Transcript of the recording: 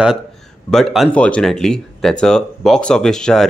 But unfortunately त्याचं box ऑफिसच्या.